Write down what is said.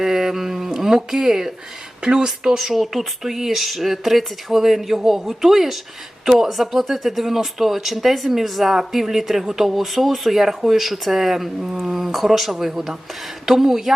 Муки, плюс то, що тут стоїш 30 хвилин його готуєш, то заплатити 90 центезимів за пів літри готового соусу, я рахую, що це хороша вигода. Тому я